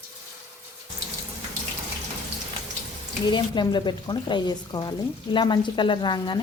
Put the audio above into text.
Medium ఫ్లేమ్లో పెట్టుకొని fry చేసుకోవాలి. ఇలా మంచి కలర్ రాగానే.